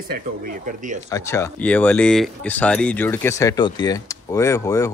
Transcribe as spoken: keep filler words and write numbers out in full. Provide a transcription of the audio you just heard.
Set हो गई है, कर दिया। अच्छा, ये वाली ये सारी जुड़ के सेट होती है। ओए होए।